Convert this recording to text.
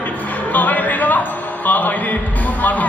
ขออีกทีได้ปะขออีกที